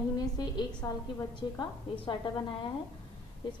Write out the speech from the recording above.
महीने से 1 साल के बच्चे का ये स्वेटर बनाया है। इस।